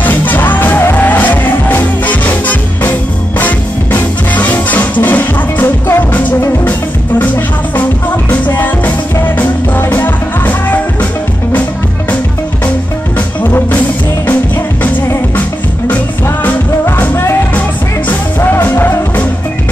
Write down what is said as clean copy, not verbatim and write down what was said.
Do you have to go to jail? Put your house on up for sale? Did you get a lawyer? Hope you didn't can't pretend. When you find the right man who'll fix it for you.